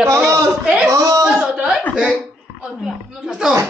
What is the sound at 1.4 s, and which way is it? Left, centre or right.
Chuckle, centre.